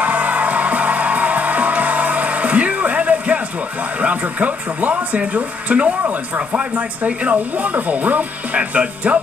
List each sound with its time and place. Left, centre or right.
0.0 s music: right
4.0 s speech: right